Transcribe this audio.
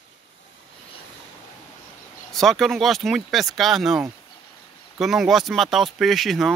Só que eu não gosto muito de pescar, não. Porque eu não gosto de matar os peixes, não.